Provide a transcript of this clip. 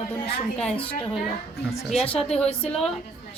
সংখ্যা এসতে হলো। বিয়ার সাথে হয়েছিল।